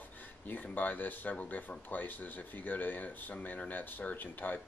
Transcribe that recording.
You can buy this several different places. If you go to some internet search and type